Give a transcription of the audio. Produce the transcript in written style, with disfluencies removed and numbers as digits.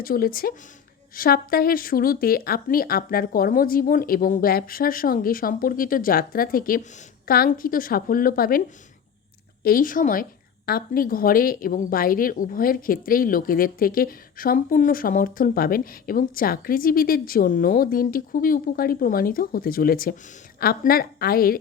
চলেছে। সপ্তাহের শুরুতে আপনি আপনার কর্মজীবন এবং ব্যবসার সঙ্গে সম্পর্কিত যাত্রা থেকে কাঙ্ক্ষিত সাফল্য পাবেন। এই সময় আপনি ঘরে এবং বাইরের উভয়ের ক্ষেত্রেই লোকেদের থেকে সম্পূর্ণ সমর্থন পাবেন এবং চাকরিজীবীদের জন্য দিনটি খুবই উপকারী প্রমাণিত হতে চলেছে। আপনার আয়ের।